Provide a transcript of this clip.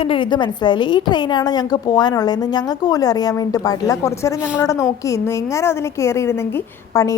ഇതിന്റെ ഇത് മനസ്സിലായില്ലേ? ഈ ട്രെയിനാണോ ഞങ്ങൾക്ക് പോകാനുള്ളതെന്ന് ഞങ്ങൾക്ക് പോലും അറിയാൻ വേണ്ടി പാടില്ല. കുറച്ച് നേരം ഞങ്ങളവിടെ നോക്കി നിന്നു. എങ്ങാനും അതിൽ കയറിയിരുന്നെങ്കിൽ പണി.